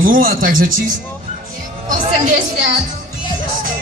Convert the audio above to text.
0, takže číslo 80.